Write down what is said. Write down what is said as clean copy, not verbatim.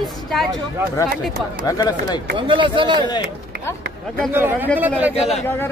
Statue கண்டிப்பா. வெங்கல சிலை.